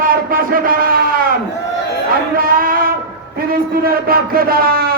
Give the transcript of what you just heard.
পাশে দাঁড়ান, আমরা ফিলিস্তিনের পক্ষে দাঁড়ান।